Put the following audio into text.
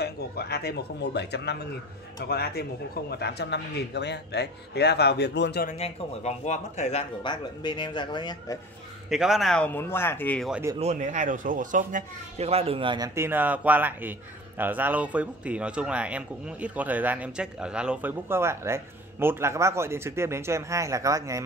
Em có AT101 750.000 và còn AT100 là 850.000 các bác nhé. Đấy, thì ra vào việc luôn cho nó nhanh, không phải vòng vo mất thời gian của bác lẫn bên em ra các bác nhé. Đấy. Thì các bác nào muốn mua hàng thì gọi điện luôn đến hai đầu số của shop nhé. Chứ các bác đừng nhắn tin qua lại ở Zalo, Facebook thì nói chung là em cũng ít có thời gian em check ở Zalo, Facebook các bạn. Đấy. Một là các bác gọi điện trực tiếp đến cho em, hai là các bác nháy.